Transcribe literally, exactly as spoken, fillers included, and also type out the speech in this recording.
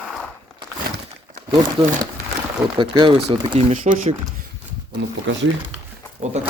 Тобто, отаке ось, отакий мішочок. Воно покажи. Отак.